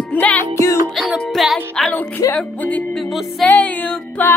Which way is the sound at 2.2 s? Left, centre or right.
Left.